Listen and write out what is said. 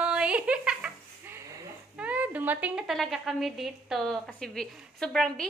Dumating na talaga kami dito kasi sobrang busy.